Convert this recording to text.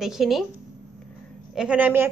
দেখে নিই। এখানে আমি